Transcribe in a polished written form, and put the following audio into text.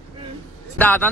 Da.